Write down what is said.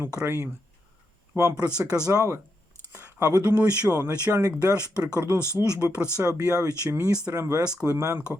України. Вам про це казали? А ви думали, що начальник Держприкордонслужби про це об'явить чи міністр МВС Клименко?